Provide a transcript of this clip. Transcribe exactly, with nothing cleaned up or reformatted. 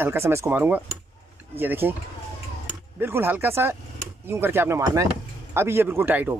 हल्का सा मैं इसको मारूंगा, ये देखें बिल्कुल हल्का सा यूं करके आपने मारना है। अभी ये बिल्कुल टाइट हो।